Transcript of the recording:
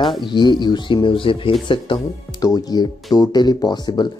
ये यूसी मैं उसे भेज सकता हूँ? तो ये टोटली पॉसिबल।